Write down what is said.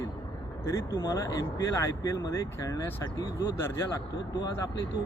तरी तुम्हाला MPL IPLमध्ये खेळण्यासाठी जो दर्जा लागतो तो आज आपल्या इथं.